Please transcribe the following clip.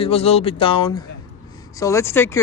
It was a little bit down. So let's take